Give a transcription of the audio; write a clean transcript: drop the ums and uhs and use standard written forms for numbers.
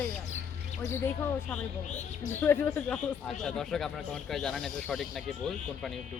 ওই যে দেখো সবাই বলবে ডুবে ডুবে জলহস্তী। আচ্ছা দর্শক, আপনারা কমেন্ট করে জানান এটা সঠিক নাকি ভুল, কোন প্রাণী।